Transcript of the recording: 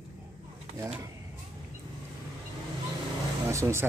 Ya. Langsung saja.